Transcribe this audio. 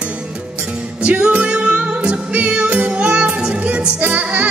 Do we want to feel the world against us?